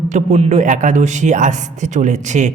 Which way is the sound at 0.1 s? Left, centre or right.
Right.